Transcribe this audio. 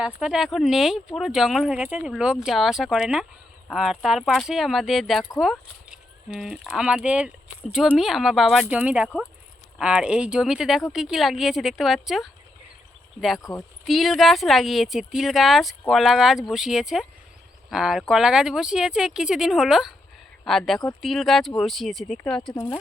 রাস্তাটা এখন নেই, পুরো জঙ্গল হয়ে গেছে, লোক যাওয়া আসা করে না। আর তার পাশেই আমাদের দেখো আমাদের জমি, আমার বাবার জমি দেখো। আর এই জমিতে দেখো কি কি লাগিয়েছে দেখতে পাচ্ছ? দেখো তিল গাছ লাগিয়েছে, তিল গাছ, কলা গাছ বসিয়েছে। আর কলা গাছ বসিয়েছে কিছুদিন হলো। আর দেখো তিল গাছ বসিয়েছে, দেখতে পাচ্ছ তোমরা?